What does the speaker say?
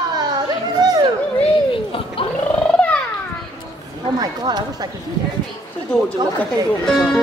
Oh my God, I wish I could do that. Just do it with your lips. I can't do it myself.